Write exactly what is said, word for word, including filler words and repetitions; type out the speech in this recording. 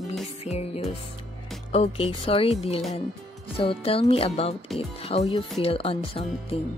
Be serious. Okay, sorry, Dylan. So tell me about it, how you feel on something.